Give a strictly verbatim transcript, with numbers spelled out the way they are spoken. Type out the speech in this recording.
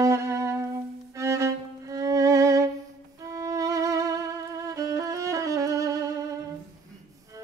(no speech)